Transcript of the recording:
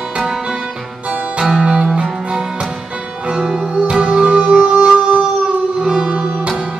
(no speech)